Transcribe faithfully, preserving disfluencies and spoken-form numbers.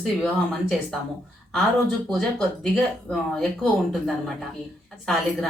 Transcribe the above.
వివాహం అని చేస్తాము. ఆ రోజు పూజ కొద్దిగా ఎక్కువ ఉంటుందన్నమాట. శాలిగ్రామ.